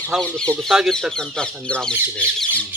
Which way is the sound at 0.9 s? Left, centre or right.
Centre.